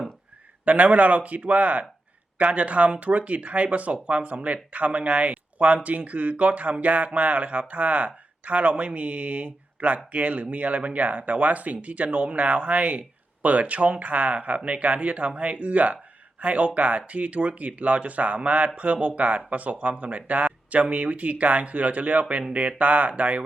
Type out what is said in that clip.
ดังนั้นเวลาเราคิดว่าการจะทำธุรกิจให้ประสบความสำเร็จทำยังไง ความจริงคือก็ทำยากมากเลยครับ ถ้าเราไม่มีหลักเกณฑ์หรือมีอะไรบางอย่าง แต่ว่าสิ่งที่จะโน้มน้าวให้เปิดช่องทางครับในการที่จะทำให้เอื้อให้โอกาสที่ธุรกิจเราจะสามารถเพิ่มโอกาสประสบความสำเร็จได้ จะมีวิธีการคือเราจะเรียกว่าเป็น data driven.